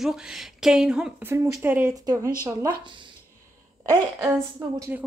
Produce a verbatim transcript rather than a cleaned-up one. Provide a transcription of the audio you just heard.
كاينهم في المشتريات تاعي ان شاء الله. اي نسيت ما قلت لكم.